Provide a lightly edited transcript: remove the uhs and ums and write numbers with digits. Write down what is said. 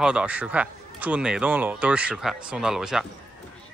号岛10块，住哪栋楼都是10块，送到楼下。